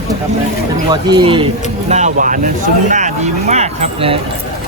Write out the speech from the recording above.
ครับนะเป็นวัวที่หน้าหวานนะซุ้มหน้าดีมากครับนะ